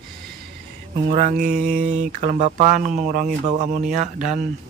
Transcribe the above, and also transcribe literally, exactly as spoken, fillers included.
Mengurangi kelembapan, mengurangi bau amonia, dan